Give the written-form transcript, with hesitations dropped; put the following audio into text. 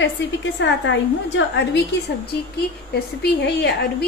Recipe के साथ आई हूँ जो अरबी की सब्जी की रेसिपी है। ये अरबी।